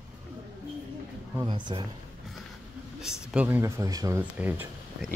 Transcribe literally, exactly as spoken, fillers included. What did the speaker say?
Well, that's it. This building definitely shows its age. The